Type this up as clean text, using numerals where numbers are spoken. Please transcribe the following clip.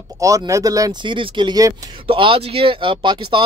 और Netherlands series के लिए। तो आज ये पाकिस्तान।